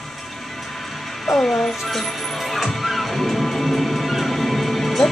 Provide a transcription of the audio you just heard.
Oh, wow, that's cool.